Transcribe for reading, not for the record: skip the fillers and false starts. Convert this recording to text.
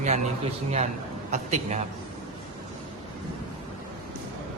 งานนี้คือชิ้นงานพลาสติกนะครับ